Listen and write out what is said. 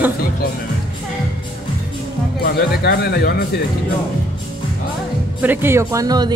Sí, come. Cuando es de carne, la Johanna sí de quita. Pero es que yo cuando